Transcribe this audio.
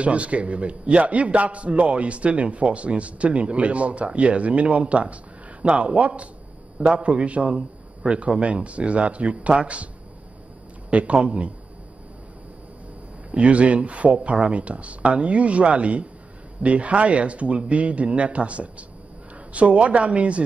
New scheme, you mean? Yeah, if that law is still in force, is still in place. The minimum tax. Yes, the minimum tax. Now, what that provision recommends is that you tax a company using four parameters. And usually, the highest will be the net asset. So what that means is